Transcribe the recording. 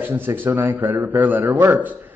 609 credit repair letter works.